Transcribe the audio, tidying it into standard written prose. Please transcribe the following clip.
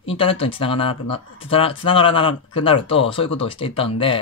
インターネットにつながらなくなると、そういうことをしていたんで、